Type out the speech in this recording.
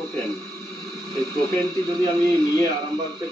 এই টোকেনটি যদি আমি নিয়ে আরামবাগ থেকে।